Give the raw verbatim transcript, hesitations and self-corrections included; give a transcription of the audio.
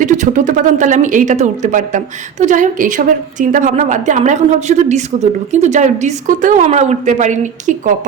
একটু ছোটো হতে পারতাম তাহলে আমি এইটাতে উঠতে পারতাম। তো যাই হোক, এইসবের চিন্তা ভাবনা বাদ দিয়ে আমরা এখন ভাবছি শুধু ডিস্কোতে উঠবো, কিন্তু যাই হোক ডিস্কোতেও আমরা উঠতে পারিনি, কি কপাল।